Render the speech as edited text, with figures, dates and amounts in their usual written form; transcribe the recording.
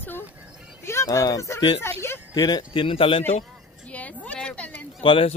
¿Tienen talento? Yes. ¿Cuál es su